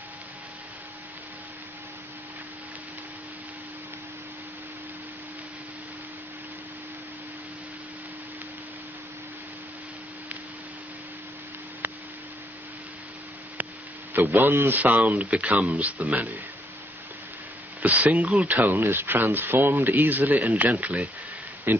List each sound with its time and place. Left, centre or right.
14.3 s speech: right
17.8 s speech: right